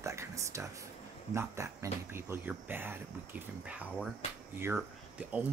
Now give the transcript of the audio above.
That kind of stuff. Not that many people. You're bad. We give him power. You're the only.